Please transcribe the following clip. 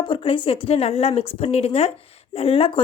பொருட்களையும் சேர்த்துட்டு நல்லா மிக்ஸ் பண்ணிவிடுங்க. நல்லா.